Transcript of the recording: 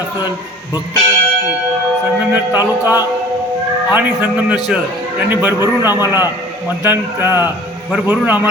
असेल, भक्तगण असतील, संगमनेर तालुका आणि संगमनेर शहर यांनी भरभरून आम्हाला मतदान, भरभरून आम्हाला.